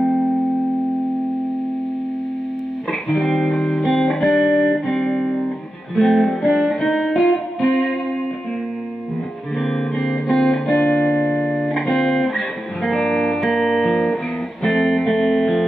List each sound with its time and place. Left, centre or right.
3.1 s music: centre
4.9 s music: centre
9.6 s music: centre